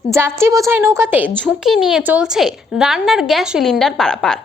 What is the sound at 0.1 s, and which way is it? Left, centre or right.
A woman's voice, centre.